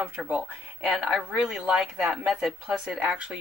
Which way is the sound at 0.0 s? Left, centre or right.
Centre.